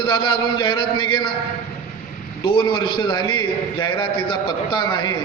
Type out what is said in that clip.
झालं, अजून जाहिरात निघेना. 2 वर्ष झाली, जाहिरातीचा पत्ता नाही.